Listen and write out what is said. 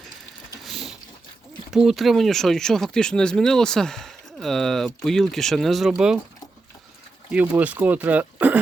По утриманню що, нічого фактично не змінилося. Поїлки ще не зробив. І обов'язково треба.